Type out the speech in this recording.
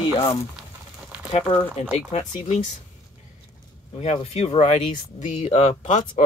The pepper and eggplant seedlings. We have a few varieties. The pots